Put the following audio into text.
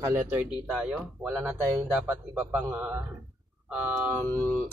Letter D tayo. Wala na tayong dapat iba pang